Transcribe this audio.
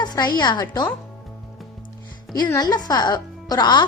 Fry ஆகட்டும். இது நல்லா ஒரு